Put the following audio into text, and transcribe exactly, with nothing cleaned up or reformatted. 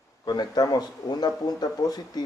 Conectamos una punta positiva.